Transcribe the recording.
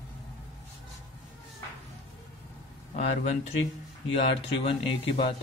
R13 या R31 एक ही बात।